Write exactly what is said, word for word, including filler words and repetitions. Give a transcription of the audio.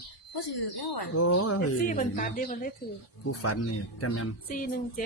บ่ถือยังวะ โอ้ย เอฟซีเพิ่นตัดเด้เพิ่นเลยถือ ผู้ฝันนี่แต่แม่น สี่หนึ่งเจ็ด.